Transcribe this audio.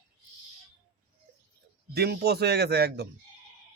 ডিম পোচ হয়ে গেছে একদম।